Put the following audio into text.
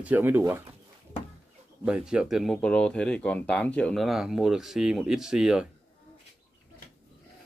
Triệu mới đủ à? 7 triệu tiền mua Pro, thế thì còn 8 triệu nữa là mua được si một ít si rồi.